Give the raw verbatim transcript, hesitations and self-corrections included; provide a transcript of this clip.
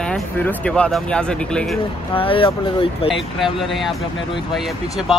फिर उसके बाद हम यहाँ से निकलेंगे। हाँ ये अपने रोहित भाई एक ट्रैवलर है यहाँ पे, अपने रोहित भाई है पीछे।